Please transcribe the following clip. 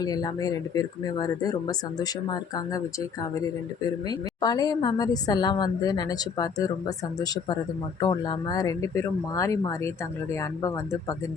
எல்லாமே ரெண்டு பேருக்குமே வருது. ரொம்ப சந்தோஷமாக இருக்காங்க விஜய் காவேரி ரெண்டு பேருமே. பழைய மெமரிஸ் எல்லாம் வந்து நினச்சி பார்த்து ரொம்ப சந்தோஷப்படுறது மட்டும் இல்லாமல் ரெண்டு பேரும் மாறி மாறி தங்களுடைய அன்பை வந்து பகிர்ந்து.